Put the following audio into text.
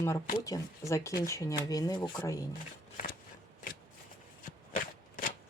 Путін закінчення війни в Україні?